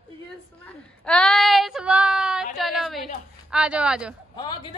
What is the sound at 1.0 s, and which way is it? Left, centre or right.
Child singing, centre.